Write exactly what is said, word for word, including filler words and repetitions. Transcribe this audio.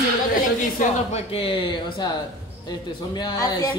Lo que estoy diciendo pues que, o sea, este, son bien agradecidos.